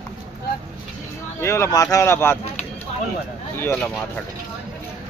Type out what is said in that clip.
ये वाला माथा वाला बात दीजिए। कौन वाला? ये वाला माथा।